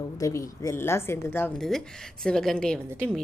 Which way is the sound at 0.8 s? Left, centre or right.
Left.